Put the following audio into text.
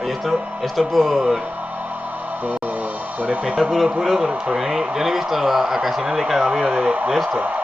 Y esto por espectáculo puro, porque yo no he visto a casi nadie que haga vídeo de esto.